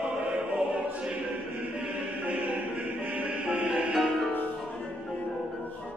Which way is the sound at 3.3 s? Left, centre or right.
Right.